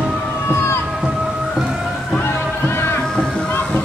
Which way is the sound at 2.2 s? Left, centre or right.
Left.